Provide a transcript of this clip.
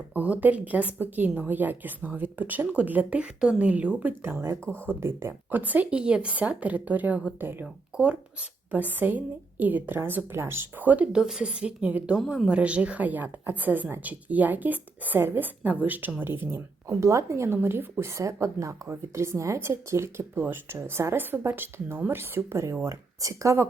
Готель для спокійного якісного відпочинку для тих, хто не любить далеко ходити. Оце і є вся територія готелю. Корпус, басейни і відразу пляж. Входить до всесвітньо відомої мережі Хаят, а це значить якість, сервіс на вищому рівні. Обладнання номерів усе однаково, відрізняються тільки площею. Зараз ви бачите номер Superior. Цікава.